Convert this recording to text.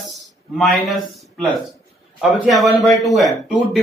Minus plus. अब यहाँ 1/2 है, 2।